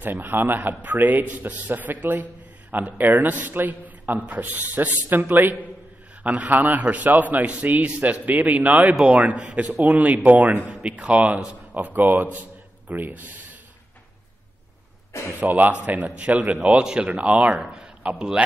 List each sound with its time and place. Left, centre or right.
0.0 s a man's voice: right; by 11.5 s centre
11.7 s a man's voice: right
15.3 s a man's voice: right; by 18.4 s centre